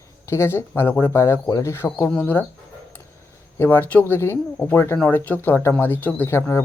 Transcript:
ঠিক আছে, ভালো করে পায়রার কোয়ালিটির শখ করুন বন্ধুরা। এবার চোখ দেখে নিন, ওপরেরটা নরের চোখ, তলারটা মাদির চোখ, দেখে আপনারা।